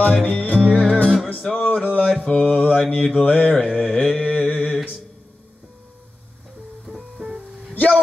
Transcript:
Idea were so delightful, I need the lyrics. Yo,